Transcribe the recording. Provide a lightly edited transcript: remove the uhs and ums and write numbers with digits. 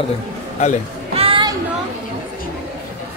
Ale. Ay, no.